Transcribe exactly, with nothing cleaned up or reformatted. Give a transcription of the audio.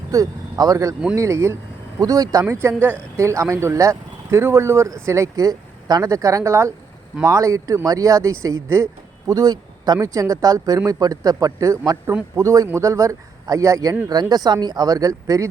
அவர்கள் முன்னிலையில் புதுவை தமிழ்ச்சங்கத்தில் அமைந்துள்ள திருவள்ளுவர் சிலைக்கு தனது கரங்களால் மாலையிட்டு மரியாதை செய்து புதுவை தமிழ்ச்சங்கத்தால் பெருமைப்படுத்தப்பட்டு மற்றும் புதுவை முதல்வர் ஐயா என் ரங்கசாமி அவர்கள் பெரிதும்.